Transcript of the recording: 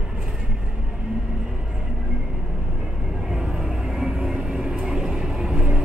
(no speech)